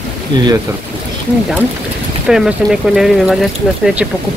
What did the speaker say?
I vjetar puše. Da. Sprema se neko nevrijeme, valjda se nas neće pokupiti.